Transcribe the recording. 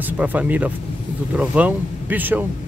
Para a família do Trovão, Pichel.